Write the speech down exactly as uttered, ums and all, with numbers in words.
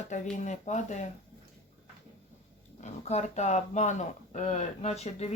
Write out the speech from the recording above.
Карта війни падає. Карта обману. Е, значить, дивіться.